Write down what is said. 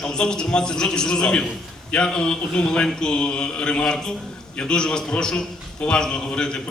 Автобус триматися тільки Зрозуміло. Я одну маленьку ремарку. Я дуже вас прошу поважно говорити.